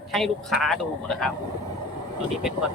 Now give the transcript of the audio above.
ให้ลูกค้าดูนะครับ ตัวนี้เป็นตัว